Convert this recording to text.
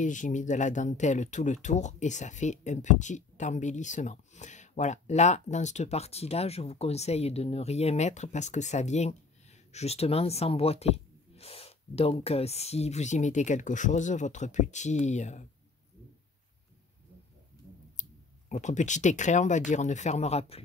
J'ai mis de la dentelle tout le tour et ça fait un petit embellissement. Voilà, là, dans cette partie-là, je vous conseille de ne rien mettre parce que ça vient justement s'emboîter. Donc, si vous y mettez quelque chose, votre petit écrin, on va dire, ne fermera plus.